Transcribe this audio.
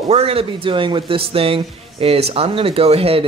What we're going to be doing with this thing is I'm going to go ahead